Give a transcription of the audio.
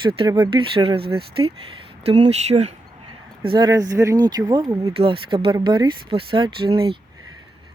Що треба більше розвести, тому що зараз зверніть увагу, будь ласка, барбарис посаджений.